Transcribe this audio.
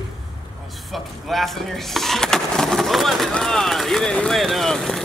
Oh, there's fucking glass in here. What was it? Oh, you went.